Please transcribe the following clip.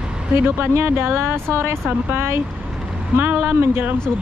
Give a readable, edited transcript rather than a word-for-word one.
Kehidupannya adalah sore sampai malam menjelang subuh.